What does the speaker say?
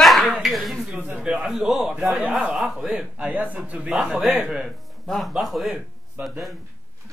Tío, pero hazlo, acaba ya, va, joder. I asked to be an Va, joder. adventurer, Va. Va, joder. But then.